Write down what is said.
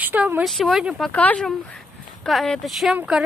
Что мы сегодня покажем, это чем.